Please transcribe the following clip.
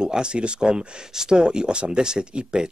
Asirskom 185.